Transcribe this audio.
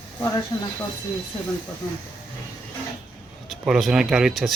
পড়াশোনা করছি 7 পর্যন্ত। আচ্ছা, পড়াশোনায় কি আরও ইচ্ছা?